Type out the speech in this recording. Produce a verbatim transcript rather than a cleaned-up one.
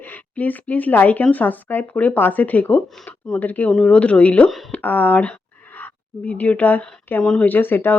Please please like and subscribe করে পাশে থেকো, তোমাদেরকে অনুরোধ রইল। আর ভিডিওটা কেমন হয়েছে সেটাও।